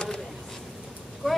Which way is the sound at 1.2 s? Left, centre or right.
Centre.